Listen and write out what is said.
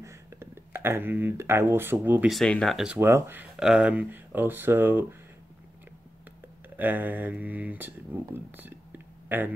And I also will be saying that as well. Also, and.